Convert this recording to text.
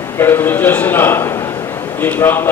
ఇక్కడికి వచ్చేసిన ఈ ప్రాంత.